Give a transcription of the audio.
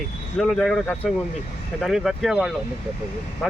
ఇళ్ళలో జరగడం కష్టంగా ఉంది. దాని మీద బతికే వాళ్ళు.